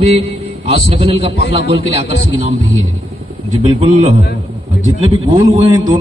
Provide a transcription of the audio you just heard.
और 7L का पहला गोल के लिए आकर्षक इनाम भी है। जी बिल्कुल, जितने भी गोल हुए हैं दोनों।